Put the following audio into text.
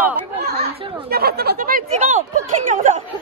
야, 봤어, 봤어, 빨리 찍어! 폭행 영상!